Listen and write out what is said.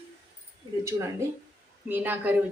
ఇది చూడండి, మీనాకరి.